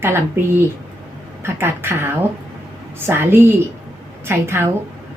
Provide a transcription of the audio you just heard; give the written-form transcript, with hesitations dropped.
กะหล่ำปลี ผักกาดขาว สาลี่ ไชเท้า